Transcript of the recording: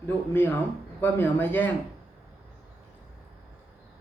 ดุเหมียวก็เหมียวมาแย่ง